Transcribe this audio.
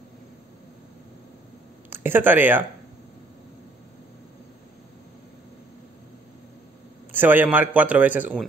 Esta tarea se va a llamar 4 veces 1.